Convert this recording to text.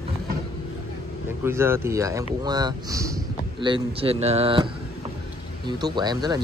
Land Cruiser thì em cũng lên trên YouTube của em rất là nhiều.